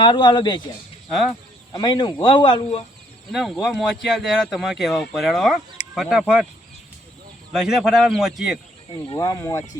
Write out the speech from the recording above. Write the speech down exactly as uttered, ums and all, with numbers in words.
સારું હાલો બે ચાર. હા. અમે એને ઊંઘવા હું આલું હો? એને ઊંઘવા મોચી આલ દે હેડો, તમારે કહેવા ઉપર હેડો હો. ફટાફટ લખી દે ફટાફટ મોચી એક. ઊંઘવા મોચી.